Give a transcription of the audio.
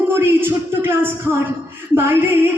করি ছোট্ট ক্লাস ঘর, বাইরে।